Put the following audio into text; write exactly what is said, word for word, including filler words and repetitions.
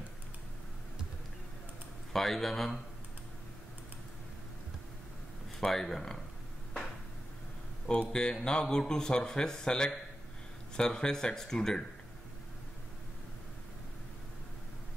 five millimeters, five millimeters. Okay, now go to surface, select surface extruded.